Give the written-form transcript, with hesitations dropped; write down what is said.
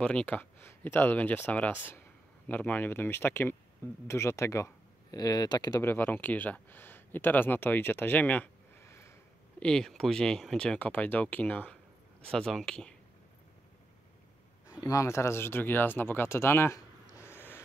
Obornika. I teraz będzie w sam raz. Normalnie będą mieć takie dużo tego, takie dobre warunki, że... I teraz na to idzie ta ziemia. I później będziemy kopać dołki na sadzonki. I mamy teraz już drugi raz na bogato dane.